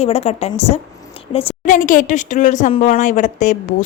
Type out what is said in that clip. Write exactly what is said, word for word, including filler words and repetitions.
ഇവിടെ കർട്ടൻസ്. ഇവിടെ ഇവിടെ എനിക്ക് ഏറ്റവും ഇഷ്ടമുള്ളൊരു സംഭവമാണ് ഇവിടുത്തെ ബൂസ്റ്റ്.